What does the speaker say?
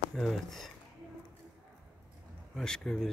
Evet. Başka bir